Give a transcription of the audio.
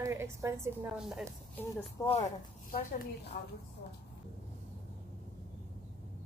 Very expensive now in the store, especially in Albertson.